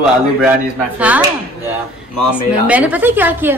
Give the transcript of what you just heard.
Aloo biryani is my favorite. हाँ। Yeah, mom made मैंने पता है क्या किया?